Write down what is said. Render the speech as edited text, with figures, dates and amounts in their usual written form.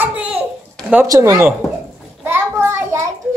Ne yapacaksın onu? Ben bu ayağı.